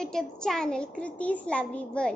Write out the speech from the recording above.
YouTube channel Kruthi's Lovely World.